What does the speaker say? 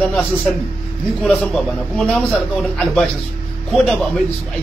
Na sun san ni, ni kuma na san babana, kuma na musu alƙawarin albashin su ko da ba a mai da su aiki.